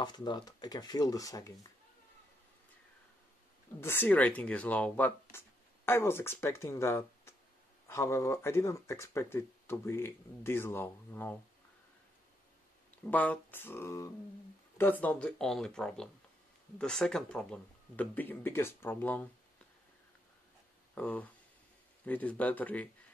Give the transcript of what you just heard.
After that, I can feel the sagging. The C rating is low, but I was expecting that. However, I didn't expect it to be this low, you know. But that's not the only problem. The second problem, the biggest problem with this battery.